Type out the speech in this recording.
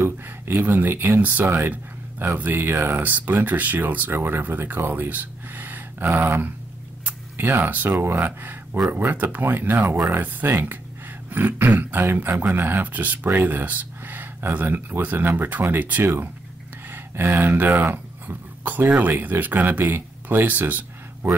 Even the inside of the splinter shields or whatever they call these. Yeah, so we're at the point now where I think I'm going to have to spray this with the number 22. And clearly there's going to be places where